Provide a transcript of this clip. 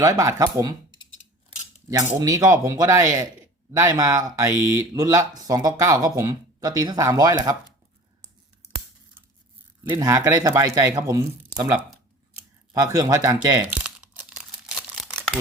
400 บาทครับผม อย่างองค์นี้ก็ผมก็ได้มาไอ้รุ่นละ299ครับผม ก็ตีสัก300แหละครับ เล่นหาก็ได้สบายใจครับผมสำหรับ พระเครื่องพระอาจารย์แจ้